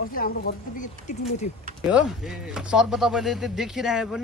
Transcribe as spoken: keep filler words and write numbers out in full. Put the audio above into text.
अस्ति हाम्रो घर यति ठुलो थियो। हो सर्प तपाईँले त्यो देखिरहे पनि।